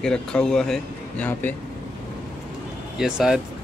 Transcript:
रखा हुआ है यहाँ पे। ये शायद।